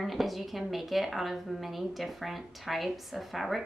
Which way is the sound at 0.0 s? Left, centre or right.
Centre.